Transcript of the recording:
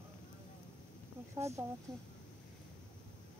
شاید دامت.